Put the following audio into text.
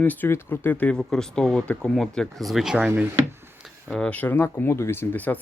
Повністю відкрутити і використовувати комод як звичайний. Ширина комоду 80.